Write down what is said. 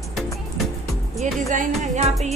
ये डिज़ाइन है यहाँ पे।